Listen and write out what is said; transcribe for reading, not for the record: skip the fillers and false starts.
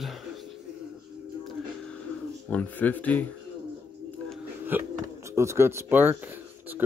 150. So it's got spark. It's got